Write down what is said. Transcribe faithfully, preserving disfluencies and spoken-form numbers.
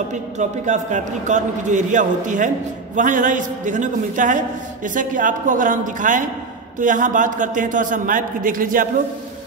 Tropic of Capricorn की जो area होती है वहाँ ज़्यादा इस देखने को मिलता है। जैसा कि आपको अगर हम दिखाएं तो यहाँ बात करते हैं, थोड़ा सा मैप की देख लीजिए आप लोग।